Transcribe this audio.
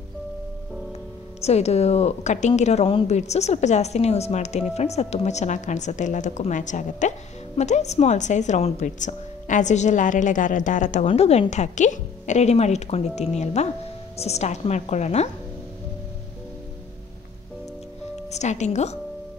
So ಇದು cutting ಇರೋ round beads ಸ್ವಲ್ಪ ಜಾಸ್ತಿನೇ ಯೂಸ್ ಮಾಡ್ತೀನಿ ಫ್ರೆಂಡ್ಸ್, ಅದು ತುಂಬ ಚೆನ್ನಾಗಿ ಕಾಣಿಸುತ್ತೆ, ಎಲ್ಲದಕ್ಕೂ ಮ್ಯಾಚ್ ಆಗುತ್ತೆ. ಮತ್ತು small size round beads as usual ಆರೆಳೆ ದಾರ ತೊಗೊಂಡು ಗಂಟು ಹಾಕಿ ರೆಡಿ ಮಾಡಿ ಇಟ್ಕೊಂಡಿದ್ದೀನಿ ಅಲ್ವಾ. ಸೊ ಸ್ಟಾರ್ಟ್ ಮಾಡ್ಕೊಳ್ಳೋಣ. ಸ್ಟಾರ್ಟಿಂಗು.